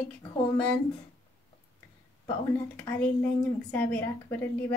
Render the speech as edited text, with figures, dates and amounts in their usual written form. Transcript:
Comment በእውነት ቃል የለኝም። እግዚአብሔር አክብርልኝ።